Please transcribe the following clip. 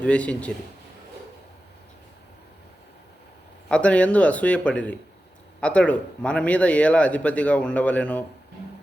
ద్వేషించిరి. అతని యందు అసూయపడిరి. అతడు మన మీద ఏల అధిపతిగా ఉండవలెను?